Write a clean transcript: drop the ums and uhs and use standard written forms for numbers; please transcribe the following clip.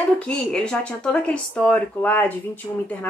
Sendo que ele já tinha todo aquele histórico lá de 21 internações.